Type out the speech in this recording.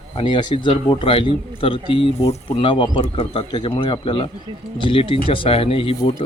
आणि अशीच जर बोट राहिली तर ती बोट पुन्हा वापर करतात. त्याच्यामुळे आपल्याला जिलेटिनच्या सहाय्याने ही बोट.